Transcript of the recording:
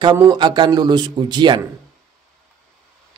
Kamu akan lulus ujian.